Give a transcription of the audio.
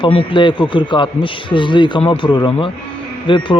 Pamuklu Eko 40-60 hızlı yıkama programı ve.